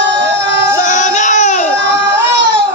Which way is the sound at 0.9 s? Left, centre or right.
Left.